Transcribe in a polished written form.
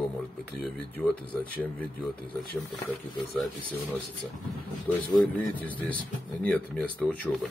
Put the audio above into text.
Может быть, ее ведет, и зачем ведет, и зачем там какие-то записи вносятся. То есть вы видите, здесь нет места учебы.